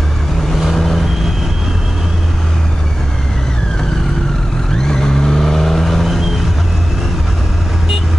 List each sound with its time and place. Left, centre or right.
0.7 s vehicle: centre
4.7 s vehicle: centre